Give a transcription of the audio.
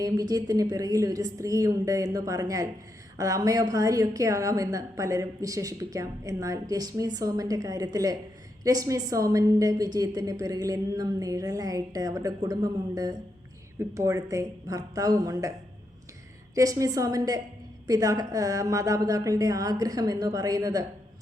വിജയത്തിന് പിറകിൽ ഒരു സ്ത്രീയുണ്ട് എന്ന് പറഞ്ഞാൽ അത് അമ്മയോ ഭാര്യയൊക്കെ ആകാമെന്ന് പലരും വിശേഷിപ്പിക്കാം. എന്നാൽ രശ്മി സോമന്റെ കാര്യത്തിൽ രശ്മി സോമന്റെ വിജയത്തിന് പിറകിൽ എന്നും നിഴലായിട്ട് അവരുടെ കുടുംബമുണ്ട്, ഇപ്പോഴത്തെ ഭർത്താവുമുണ്ട്. രശ്മി സോമന്റെ മാതാപിതാക്കളുടെ ആഗ്രഹം എന്ന് പറയുന്നത്